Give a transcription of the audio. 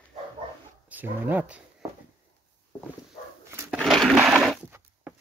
Semănat.